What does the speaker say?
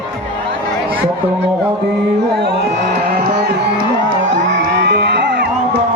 સતમો દીવો.